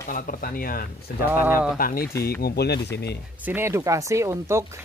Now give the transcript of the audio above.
Alat pertanian, senjatanya petani di ngumpulnya di sini. Sini edukasi untuk